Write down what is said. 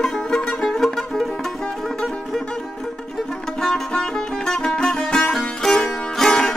(no speech)